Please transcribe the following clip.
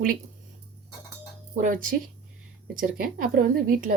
புளி ஊற வச்சு வச்சுருக்கேன். அப்புறம் வந்து வீட்டில்.